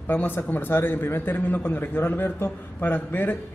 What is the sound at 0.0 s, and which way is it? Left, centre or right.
A man's voice, left.